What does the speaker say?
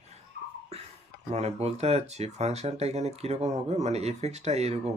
মানে বলতে যাচ্ছি ফাংশনটা এখানে কীরকম হবে, মানে এফ এক্সটা এরকম।